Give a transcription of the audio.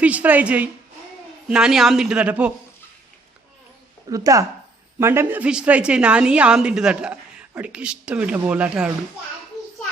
Fish fry చేయి, నాని ఆమ్ తింటుందట పో. రుతా మంట మీద ఫిష్ ఫ్రై చేయి, నాని ఆమ్ తింటుందట. వాడికి ఇష్టం ఇట్లా పోలాట ఆడు.